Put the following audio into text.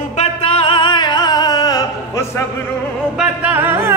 बताया, वो सब नूं बताया।